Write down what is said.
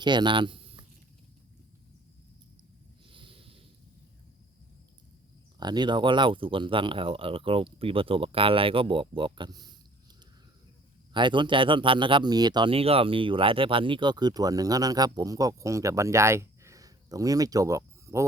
แช่นาน อันนี้เราก็เล่าสู่กันฟังเอาเรามีประสบการณ์อะไรก็บอกกัน ใครสนใจต้นพันธุ์นะครับ มีตอนนี้ก็มีอยู่หลายสายพันธุ์นี่ก็คือส่วนหนึ่งเท่านั้นครับ ผมก็คงจะบรรยาย ตรงนี้ไม่จบหรอกเพราะ